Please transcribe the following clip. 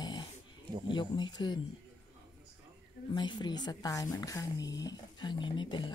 ยกไม่ขึ้น ไม่ฟรีสไตล์เหมือนข้างนี้ ข้างนี้ไม่เป็นไร